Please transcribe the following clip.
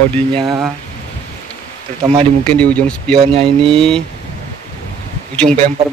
Bodinya, terutama mungkin di ujung spionnya ini, ujung bumper.